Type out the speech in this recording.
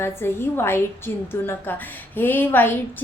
कोणाचंही वाईट चिंतू नका. हे वाईट.